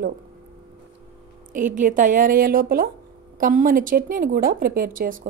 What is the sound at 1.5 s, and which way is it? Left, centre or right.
A woman's voice, right.